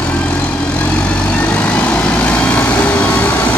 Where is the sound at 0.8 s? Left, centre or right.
Centre.